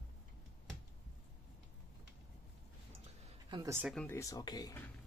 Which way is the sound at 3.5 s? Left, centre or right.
Centre.